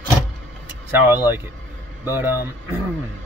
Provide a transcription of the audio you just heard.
That's how I like it. But.